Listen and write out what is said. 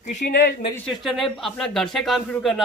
किसी ने, मेरी सिस्टर ने अपना घर से काम शुरू करना।